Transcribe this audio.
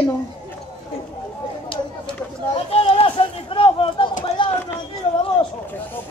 ¿Por qué le das el micrófono? Estamos bailando tranquilo, baboso.